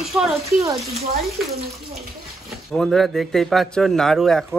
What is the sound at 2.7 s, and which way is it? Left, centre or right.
Speech, centre.